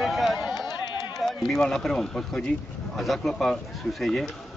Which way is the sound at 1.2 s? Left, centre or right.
Centre.